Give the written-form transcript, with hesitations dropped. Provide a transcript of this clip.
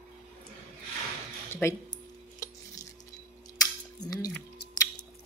Sabay.